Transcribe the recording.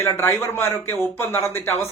ചില ഡ്രൈവർമാരൊക്കെ ഒപ്പം നടന്നിട്ട്.